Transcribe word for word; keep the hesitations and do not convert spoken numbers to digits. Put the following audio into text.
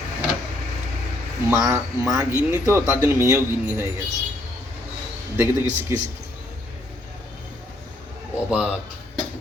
মা মা গিন্নি তো, তার জন্য মেয়েও গিন্নি হয়ে গেছে, দেখে দেখে শিখে শিখে। অবাক।